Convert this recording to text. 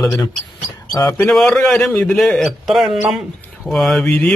പലതിനും. പിന്നെ വേറൊരു കാര്യം, ഇതിൽ എത്ര എണ്ണം വിരിയും.